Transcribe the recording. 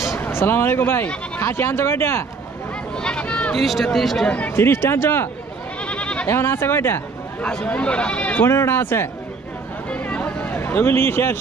সালাম আলাইকুম ভাই, খাসি আনছো কয়টা? 30টা। 30টা আনছো? এখন আছে কয়টা? 15টা আছে। এগুলি শেষ।